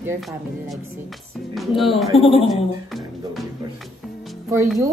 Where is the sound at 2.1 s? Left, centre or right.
Centre.